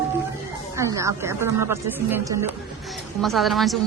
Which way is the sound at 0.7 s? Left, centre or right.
Centre.